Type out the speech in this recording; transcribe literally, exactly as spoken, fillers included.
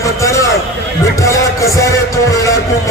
म्हणताना विठ्ठला कसा रे तू वेडा.